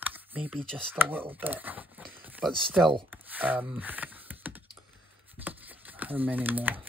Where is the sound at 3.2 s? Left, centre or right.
Centre.